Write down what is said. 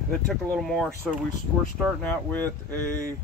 It took a little more, so we're starting out with a